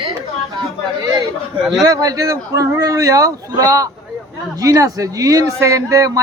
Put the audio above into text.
এবার ফাইলতে কোরআন শরীফ লই যাও, সূরা জিন আছে, জিন সেকেন্ডে।